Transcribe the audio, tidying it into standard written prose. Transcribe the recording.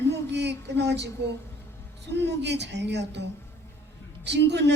발목이 끊어지고 손목이 잘려도 친구는.